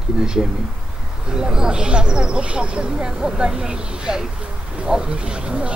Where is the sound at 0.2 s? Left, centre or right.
Centre.